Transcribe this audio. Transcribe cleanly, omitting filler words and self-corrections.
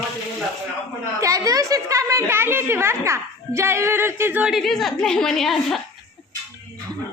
त्या दिवशीच कमेंट आली होती बर का, जयवीरची जोडी दिसत नाही म्हणे आता.